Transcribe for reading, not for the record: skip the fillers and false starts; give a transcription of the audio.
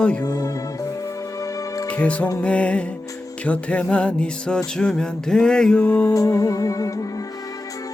계속 내 곁에만 있어주면 돼요.